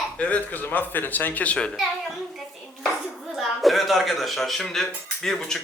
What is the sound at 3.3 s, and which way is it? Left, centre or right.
A child's voice, centre.